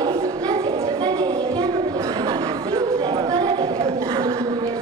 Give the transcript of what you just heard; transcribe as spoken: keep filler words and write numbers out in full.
La fece cadere piano piano in un fresco laghetto di colline.